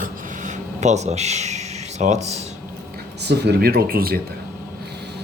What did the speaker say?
Pazar saat 01.37.